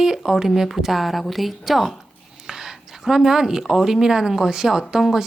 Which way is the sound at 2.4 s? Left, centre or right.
Centre.